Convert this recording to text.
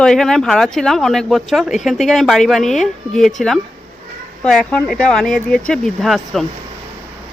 তো এখানে ভাড়া ছিলাম অনেক বছর, এখান থেকে আমি বাড়ি বানিয়ে গিয়েছিলাম। তো এখন এটা বানিয়ে দিয়েছে বৃদ্ধাশ্রম।